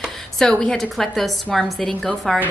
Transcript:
So we had to collect those swarms. They didn't go far.